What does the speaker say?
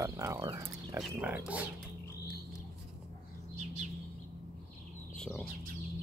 An hour at the max. So.